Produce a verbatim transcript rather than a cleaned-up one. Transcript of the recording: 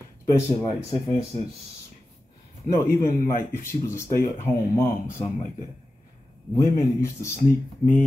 Especially like, say for instance, no, even like if she was a stay-at-home mom or something like that. Women used to sneak men.